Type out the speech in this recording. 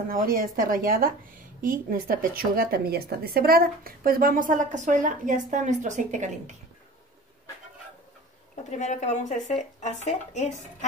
Zanahoria está rallada y nuestra pechuga también ya está deshebrada. Pues vamos a la cazuela, ya está nuestro aceite caliente. Lo primero que vamos a hacer es